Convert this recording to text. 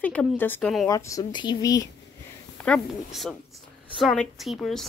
Think I'm just gonna watch some TV. Probably some Sonic Teamers.